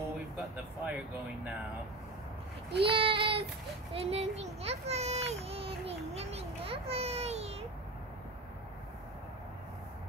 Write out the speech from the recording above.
We've got the fire going now. Yes! And then fire, fire.